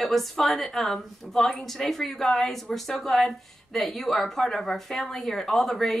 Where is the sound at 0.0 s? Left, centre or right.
Centre.